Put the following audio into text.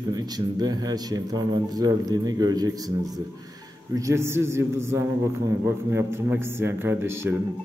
Gün içinde her şeyin tamamen düzeldiğini göreceksinizdir. Ücretsiz yıldızname bakımı yaptırmak isteyen kardeşlerim.